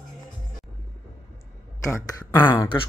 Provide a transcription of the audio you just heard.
Так, крышку.